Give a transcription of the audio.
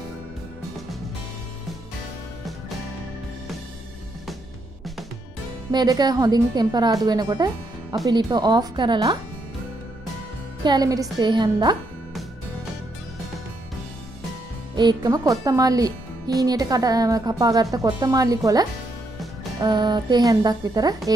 මේ දෙක හොඳින් තෙම්පරාදු වෙනකොට අපි ලිප ඕෆ් කරලා කෑලි මිරිස් තේ හැන්දක්, ඒ එක්කම කොත්තමල්ලි හීනියට කපාගත්ත කොත්තමල්ලි කොළ තේ හැන්දක් විතර.